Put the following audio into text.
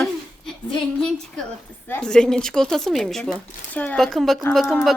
Zengin çikolatası. Zengin çikolatası mıymış bu? Şöyle. Bakın bakın bakın.